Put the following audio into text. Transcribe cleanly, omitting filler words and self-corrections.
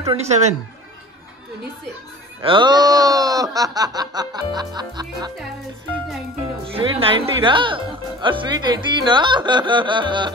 27. 26. Oh! Sweet 19 ना और sweet 18 ना।